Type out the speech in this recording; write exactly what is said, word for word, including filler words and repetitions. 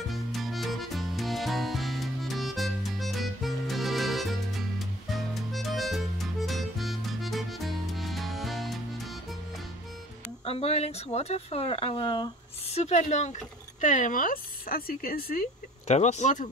I'm boiling some water for our super long thermos, as you can see. Thermos? Water.